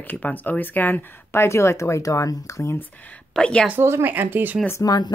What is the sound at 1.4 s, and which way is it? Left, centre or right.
Speech, left.